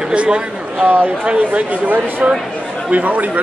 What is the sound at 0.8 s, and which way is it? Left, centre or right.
Speech, right.